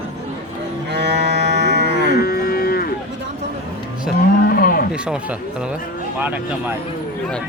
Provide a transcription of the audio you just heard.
কি সমস্যা কেন ভাই? পাট একটা মাইক। এক।